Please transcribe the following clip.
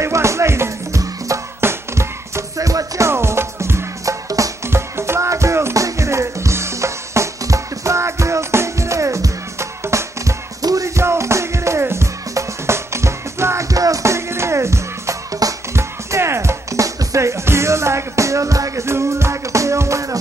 What, ladies? Say what, y'all? The fly girls thinking it. The fly girls thinking it. Who did y'all think it is? The fly girls thinking it. Yeah. I say, I feel like, I feel like, I do like I feel when I